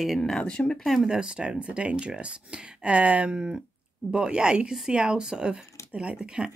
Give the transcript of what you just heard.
Now they shouldn't be playing with those stones, they're dangerous. But yeah, you can see how sort of they like the cat.